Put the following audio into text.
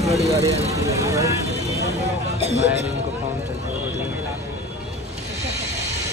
बड़ी गाड़ी आती है भाई, वायरिंग को काम चल रहा है बढ़िया।